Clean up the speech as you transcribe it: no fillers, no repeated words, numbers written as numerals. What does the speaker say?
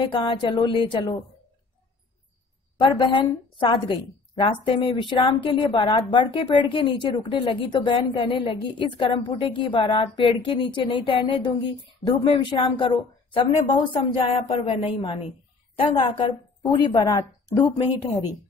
कहा चलो ले चलो, पर बहन साथ गई। रास्ते में विश्राम के लिए बारात बड़ के पेड़ के नीचे रुकने लगी तो बहन कहने लगी, इस करमफूटे की बारात पेड़ के नीचे नहीं ठहरने दूंगी, धूप में विश्राम करो। सबने बहुत समझाया पर वह नहीं मानी। तंग आकर पूरी बारात धूप में ही ठहरी।